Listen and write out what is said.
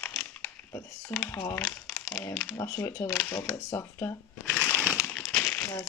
But they're so hard. I'll have to wait till they're a little bit softer. There's